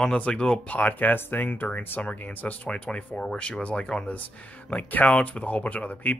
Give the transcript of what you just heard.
On this like little podcast thing during Summer Games Fest 2024, where she was like on this like couch with a whole bunch of other people.